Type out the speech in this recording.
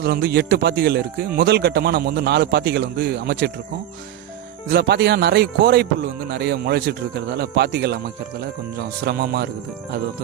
இதில் வந்து 8 பாத்திகள் இருக்குது. முதல் கட்டமாக நம்ம வந்து 4 பாத்திகள் வந்து அமைச்சிட்ருக்கோம். இதில் பார்த்தீங்கன்னா நிறைய கோரை புல் வந்து நிறைய முளைச்சிட்டு இருக்கிறதால பாத்திகள் அமைக்கிறதுல கொஞ்சம் சிரமமாக இருக்குது. அது வந்து.